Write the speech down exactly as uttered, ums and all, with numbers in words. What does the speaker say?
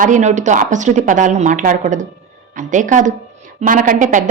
భార్య నోటితో అపశృతి పదాలను మాట్లాడకూడదు. అంతేకాదు, మనకంటే పెద్ద.